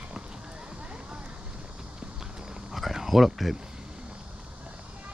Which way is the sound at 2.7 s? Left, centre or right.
Centre.